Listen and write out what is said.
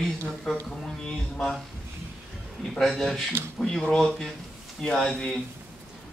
Признака коммунизма и бродящих по Европе и Азии.